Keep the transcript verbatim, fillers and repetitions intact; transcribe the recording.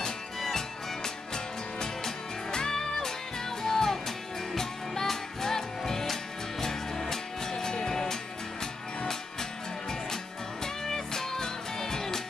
I went out walking down by the bay. There I saw a man.